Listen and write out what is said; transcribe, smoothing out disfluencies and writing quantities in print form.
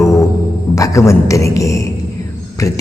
ಭಗವಂತನಿಗೆ.